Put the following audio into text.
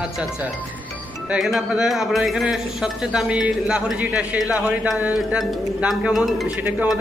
আচ্ছা আচ্ছা, তা এখানে আপনার এখানে সবচেয়ে দামি লাহোরি যেটা, সেই লাহোরিটার দাম কেমন সেটা একটু আমাদের।